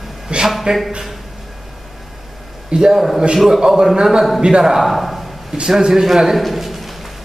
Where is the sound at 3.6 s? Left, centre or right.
Right.